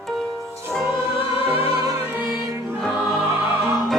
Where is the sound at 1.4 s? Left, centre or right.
Right.